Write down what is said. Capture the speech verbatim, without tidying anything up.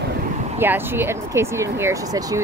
Yeah, she, in case you didn't hear, she said she was.